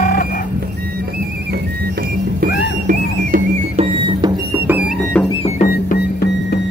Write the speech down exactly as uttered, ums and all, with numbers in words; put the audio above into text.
(no speech)